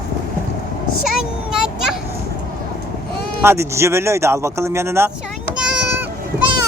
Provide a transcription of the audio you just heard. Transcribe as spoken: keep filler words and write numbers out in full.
Sonra da Hadi Cebello'yu da al bakalım yanına. Sonra.